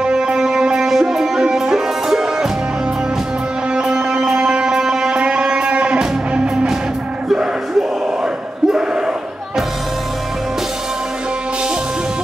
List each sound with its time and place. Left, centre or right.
0.0 s music: centre
3.7 s music: centre